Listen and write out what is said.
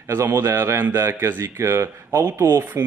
Ez a modell rendelkezik autó.